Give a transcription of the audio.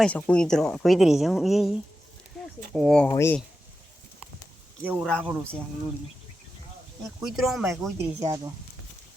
કૂતરો કૂતરી છે હું એ. ઓહો, એ કેવું રાફડું છે લુડી. એ કૂતરો ભાઈ, કૂતરી છે આ તો.